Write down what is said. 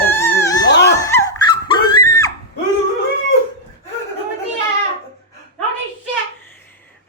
Allah! Ne oldu ya? Ne oldu işte?